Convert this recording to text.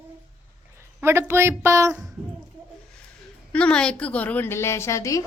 ഇവിടെ പോയിപ്പാ. ഇന്ന് മയക്ക് കുറവുണ്ടല്ലേ ഷാദി?